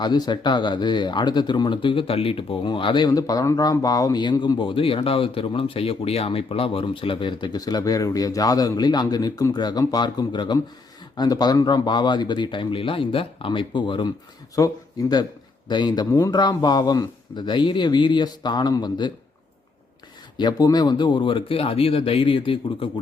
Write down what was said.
அது செட் ஆகாது, அடுத்த திருமணத்துக்கு தள்ளிட்டு போகும். அதே வந்து 11ஆம் பாவம் இயங்கும் போது இரண்டாவது திருமணம் செய்யக்கூடிய அமைப்பெல்லாம் வரும் சில பேர்த்துக்கு. சில பேருடைய ஜாதகங்களில் அங்கு நிற்கும் கிரகம், பார்க்கும் கிரகம், அந்த 11ஆம் பாவாதிபதி டைம்லாம் இந்த அமைப்பு வரும். ஸோ இந்த மூன்றாம் பாவம், இந்த தைரிய வீரிய ஸ்தானம் வந்து எப்பவுமே வந்து ஒருவருக்கு அதீத தைரியத்தை கொடுக்கக்கூடிய.